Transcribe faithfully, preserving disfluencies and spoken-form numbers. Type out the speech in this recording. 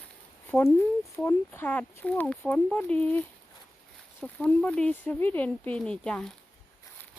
ฝนฝนขาดช่วงฝนบ่ดี ฝนบ่ดีสวีเดนปีนี้จ้ะ